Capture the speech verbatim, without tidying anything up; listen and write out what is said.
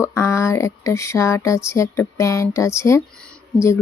আর একটা শার্ট আছে, একটা প্যান্ট আছে, যেগুলো।